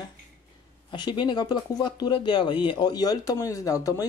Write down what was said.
Achei bem legal pela curvatura dela. E olha o tamanho dela. O tamanho.